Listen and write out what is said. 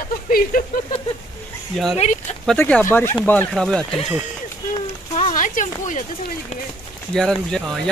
यार पता क्या, बारिश में बाल खराब हो जाते हैं छोड़। हाँ हाँ, चंपू हो जाते, समझ गए। यार रुक जा। हाँ।